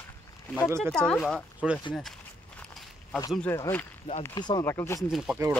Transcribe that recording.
నవిలు కచ్చోదిಲ್ಲ చూడు చిన్న. అది జూమ్ చేయి, అది తీస్తాను, రెక్కలు తీసింది చిన్న పక్క కూడా.